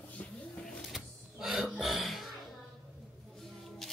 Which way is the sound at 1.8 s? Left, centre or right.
Centre.